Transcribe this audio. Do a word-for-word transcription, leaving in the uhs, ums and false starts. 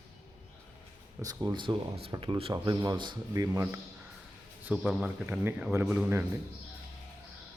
Schools, hospital, shopping malls, DMart, super market అన్నీ అవైలబుల్గా ఉన్నాయండి.